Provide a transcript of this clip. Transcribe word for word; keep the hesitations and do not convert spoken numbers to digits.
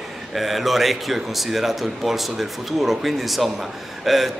Eh, l'orecchio è considerato il polso del futuro, quindi insomma eh,